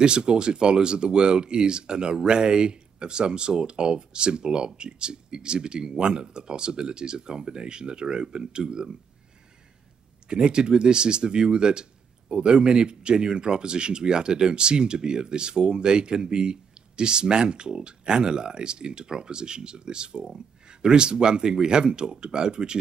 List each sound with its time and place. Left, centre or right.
0.0 s speech: right
10.2 s speech: right